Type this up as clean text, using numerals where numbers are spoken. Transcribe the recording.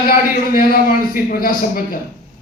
അഘാഡിയുടെ നേതാവാണ് ശ്രീ പ്രകാശ് അംബേദ്കർ.